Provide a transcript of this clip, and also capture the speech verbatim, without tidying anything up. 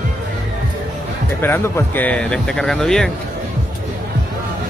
Esperando pues que le esté cargando bien.